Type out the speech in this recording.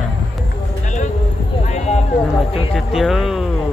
Neeg mas coob tiag tiag.